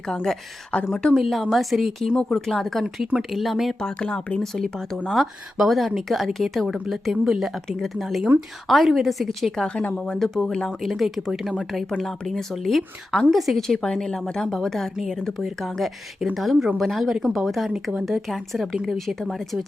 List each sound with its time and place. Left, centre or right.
0.7 s speech: left
1.1 s a woman's voice: centre
3.8 s speech: centre
4.4 s a woman's voice: centre
9.6 s speech: left
10.0 s a woman's voice: centre
10.4 s speech: centre
10.8 s a woman's voice: centre